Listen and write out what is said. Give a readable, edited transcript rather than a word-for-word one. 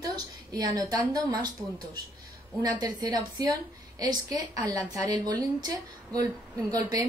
Y anotando más puntos. Una tercera opción es que al lanzar el bolinche golpeen.